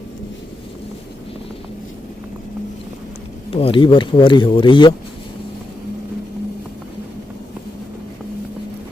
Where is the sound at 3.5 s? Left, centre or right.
Left.